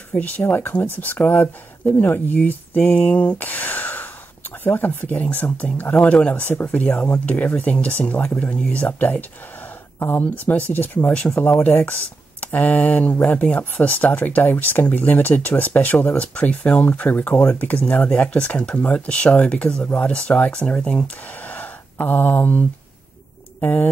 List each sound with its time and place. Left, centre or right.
0.1 s speech: left
0.4 s speech: left
9.9 s speech: left
11.1 s speech: centre
11.4 s speech: left
17.1 s speech: left; by 21.0 s centre
21.5 s gasp: left
23.6 s speech: left